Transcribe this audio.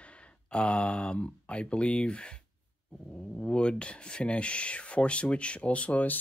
I believe wood finish 4 switch also is